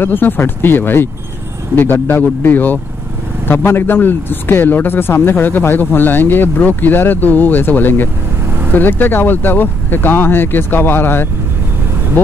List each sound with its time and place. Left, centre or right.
0.0 s speech: left